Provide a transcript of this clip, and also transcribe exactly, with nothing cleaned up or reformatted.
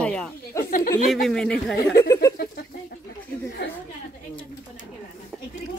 खाया, ये भी मैंने खाया।